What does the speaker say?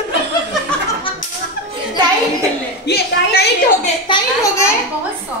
Tight, ये tight हो गए, टाइट हो गए। बहुत।